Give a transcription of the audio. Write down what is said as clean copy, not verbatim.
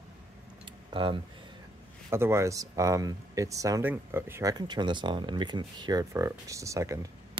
Otherwise, it's sounding, here, I can turn this on and we can hear it for just a second.